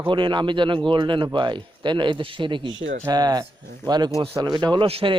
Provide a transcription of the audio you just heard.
করেন আমি যেন গোল্ডেন পাই, তাই না? এটা সেরেকি। হ্যাঁ, ওয়ালাইকুম আসসালাম। এটা হলো সেরেক।